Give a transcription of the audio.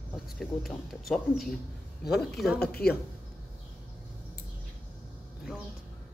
Olha que você pegou outra, só a pontinha. Mas olha aqui, aqui, ó. Pronto.